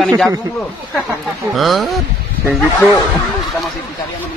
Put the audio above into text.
Ini jagung lu. Hah? Kayak gitu. Kita masih pencarian.